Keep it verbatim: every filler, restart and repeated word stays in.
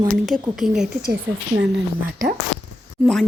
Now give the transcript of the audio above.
మార్నింగే కుకింగ్ అయితే చేసేస్తున్నాను అనమాట. మార్నింగ్.